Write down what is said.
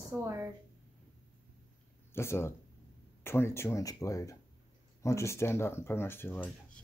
Sword. That's a 22-inch blade. Why don't you stand up and put it next to your leg?